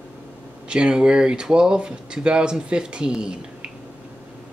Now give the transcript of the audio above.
January 12th, 2015.